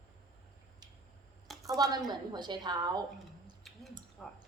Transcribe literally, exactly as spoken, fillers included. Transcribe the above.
เขาว่ามันเหมือนหัวไชเท้า อืมอร่อย